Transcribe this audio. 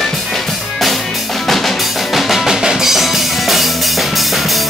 (no speech)